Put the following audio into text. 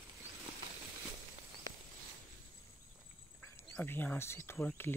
अब यहाँ से थोड़ा क्लियर।